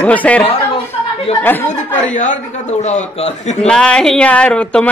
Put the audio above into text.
घुसेर। ये कूद पर यार का दौड़ा का। नहीं यार, तुम।